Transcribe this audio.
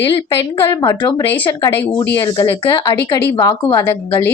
பெண்கள் மற்றும் ரேஷன் கடை ஊழியர்களுக்கு அடிக்கடி வாக்குவாதங்களில்.